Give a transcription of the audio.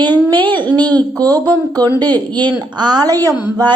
என்மேல் நீ கோபம் கொண்டு என் ஆலயம்.